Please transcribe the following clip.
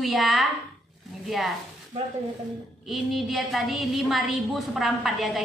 Ya. Ini dia. Berapa ya tadi? Ini dia tadi 5.000 seperempat ya guys.